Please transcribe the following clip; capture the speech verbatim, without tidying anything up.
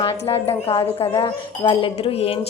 మాట్లాడడం కాదు కదా, వాళ్ళిద్దరూ ఏం.